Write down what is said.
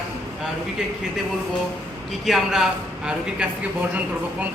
রুগীকে খেতে বলবো, কি কি আমরা রুগীর কাছ থেকে বর্জন করব, কোন।